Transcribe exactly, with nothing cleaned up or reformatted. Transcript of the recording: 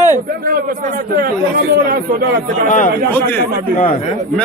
Ok.